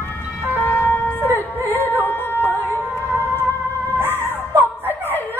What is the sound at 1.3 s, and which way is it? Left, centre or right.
Music, left.